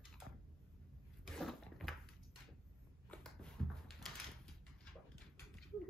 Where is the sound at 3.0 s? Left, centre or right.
Centre.